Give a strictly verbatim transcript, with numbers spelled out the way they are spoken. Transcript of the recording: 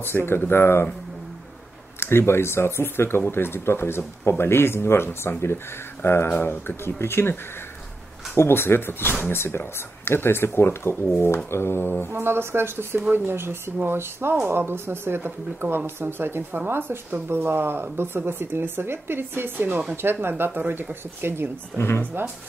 Когда либо из-за отсутствия кого-то из депутатов, из-за по болезни, неважно на самом деле, э, какие причины, облсовет фактически не собирался. Это если коротко о... Э... Ну, надо сказать, что сегодня же, седьмого числа, областной совет опубликовал на своем сайте информацию, что была, был согласительный совет перед сессией, но окончательная дата вроде как все-таки одиннадцатое у нас, да?